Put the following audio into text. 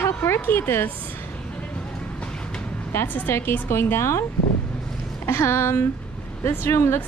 How quirky it is. That's the staircase going down. This room looks